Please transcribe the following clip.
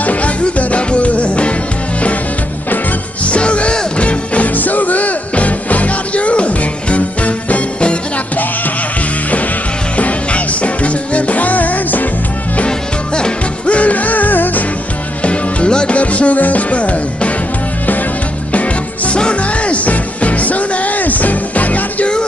I knew that I would. So good, I got you. And I nice and nice, nice, like that sugar and spice. So nice, I got you.